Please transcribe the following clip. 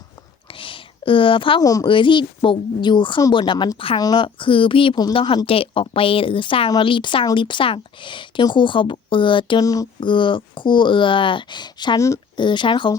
ผ้าห่มที่ปกอยู่ข้างบนอ่ะมันพังเนาะคือพี่ผมต้องทำใจออกไปสร้างเนาะรีบสร้างรีบสร้าง จนครูเขาจนครู ชั้นของ